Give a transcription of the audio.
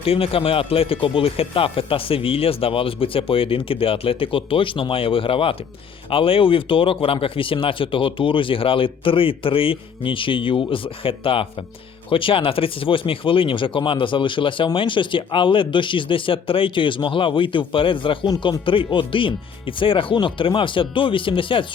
Противниками Атлетико були Хетафе та Севілья. Здавалось би, це поєдинки, де Атлетико точно має вигравати. Але у вівторок в рамках 18-го туру зіграли 3-3 нічию з Хетафе. Хоча на 38-й хвилині вже команда залишилася в меншості, але до 63-ї змогла вийти вперед з рахунком 3-1. І цей рахунок тримався до 87.